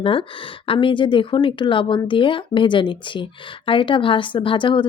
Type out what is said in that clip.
না। আমি যে দেখুন একটু লবণ দিয়ে ভেজে নিচ্ছি। আর এটা ভাজা হতে।